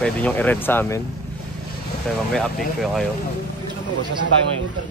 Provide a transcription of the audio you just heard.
Pwede nyong i-rent sa amin. So mamaya update ko kayo. Boss, saan tayo ngayon?